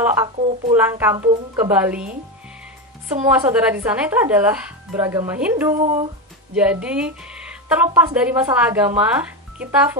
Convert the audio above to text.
Kalau aku pulang kampung ke Bali, semua saudara di sana itu adalah beragama Hindu. Jadi terlepas dari masalah agama, kita